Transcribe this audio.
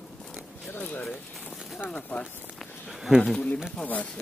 Έλα εδώ, ρε. Έλα να φας. Μαλακούλη, μη φοβάσαι.